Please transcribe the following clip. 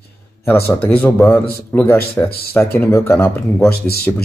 Em relação a três urbanos, lugar certo está aqui no meu canal para quem gosta desse tipo de